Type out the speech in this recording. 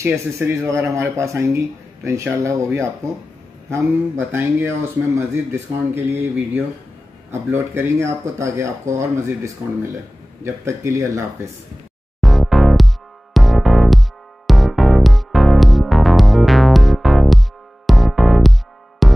अच्छी एसेसरीज़ वगैरह हमारे पास आएंगी तो इंशाल्लाह वो भी आपको हम बताएंगे और उसमें मज़ीद डिस्काउंट के लिए वीडियो अपलोड करेंगे आपको, ताकि आपको और मज़ीद डिस्काउंट मिले। जब तक के लिए अल्लाह हाफ़िज़।